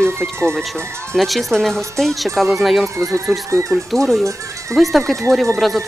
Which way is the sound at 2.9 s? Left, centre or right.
Right.